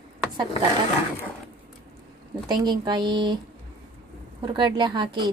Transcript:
ಸಖತ್ತಾಗುತ್ತೆ. ತೆಂಗಿನಕಾಯಿ ಹುರ್ಗಡ್ಲೆ ಹಾಕಿ.